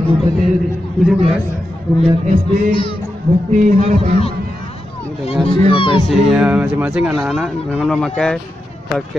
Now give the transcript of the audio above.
UPT 17, kemudian SD Mukti Harapan. Ini dengan profesinya masing-masing anak-anak dengan memakai.